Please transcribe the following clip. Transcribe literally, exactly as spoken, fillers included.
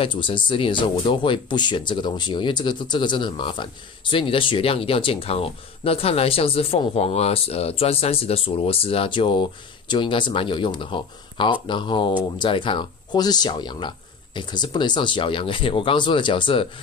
组成司令的时候，我都会不选这个东西哦，因为这个这个真的很麻烦，所以你的血量一定要健康哦。那看来像是凤凰啊，呃，专三十的索罗斯啊，就就应该是蛮有用的哈。好，然后我们再来看啊，或是小羊啦，哎，可是不能上小羊哎，我刚刚说的角色。